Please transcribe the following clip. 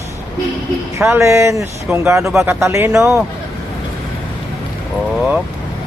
Challenge kung gaano ba katalino. Oh.